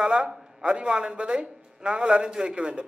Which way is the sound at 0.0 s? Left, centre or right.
Centre.